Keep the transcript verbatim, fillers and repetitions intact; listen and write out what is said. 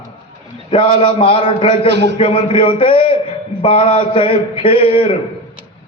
त्याला महाराष्ट्राचे मुख्यमंत्री होते बाळासाहेब खेर.